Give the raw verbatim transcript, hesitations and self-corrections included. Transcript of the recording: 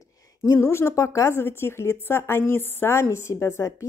Не нужно показывать их лица, они сами себя записывают.